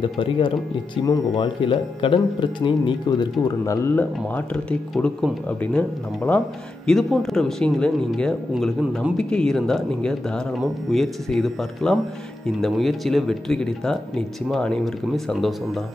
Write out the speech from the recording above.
இந்த பரிகாரம் நிச்சயமாக உங்கள் வாழ்க்கையில் கடன் பிரச்சனையை நீக்குவதற்கு ஒரு நல்ல மாற்றத்தை கொடுக்கும் அப்படின்னு நம்பலாம். இது போன்ற விஷயங்களை நீங்கள் உங்களுக்கு நம்பிக்கை இருந்தால் நீங்கள் தாராளமாக முயற்சி செய்து பார்க்கலாம். இந்த முயற்சியில் வெற்றி கிடைத்தால் நிச்சயமாக அனைவருக்குமே சந்தோஷம்தான்.